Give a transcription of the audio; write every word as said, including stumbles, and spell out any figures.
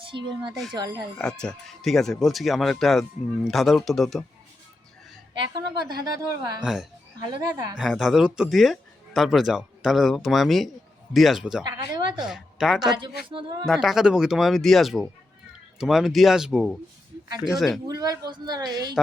শিবের মাথায় জল ঢালতে। আচ্ছা ঠিক আছে, বলছি কি আমার একটা উম, ধাঁধার উত্তর দাও তো। এখনো বা ধাঁধা ধরবা? হ্যাঁ। ভালো ধাঁধা? হ্যাঁ, ধাঁধার উত্তর দিয়ে তারপরে যাও, তাহলে তোমায় আমি দিয়ে আসবো, যাও। টাকা দেবা তো? টাকা বাজে প্রশ্ন ধরবা না, টাকা দেবো কি, তোমায় আমি দিয়ে আসবো, তোমায় আমি দিয়ে আসবো। ঠিক আছে? আর যদি ভুলভাল প্রশ্ন ধরো এই।